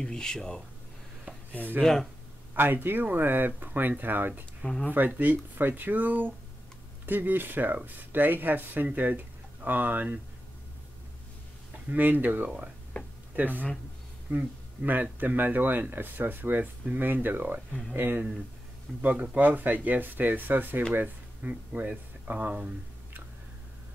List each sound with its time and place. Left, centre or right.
0.0 s speech: centre
1.8 s speech: centre
2.5 s speech: right
11.9 s speech: right
12.9 s a sound: left
13.4 s speech: right
18.9 s speech: right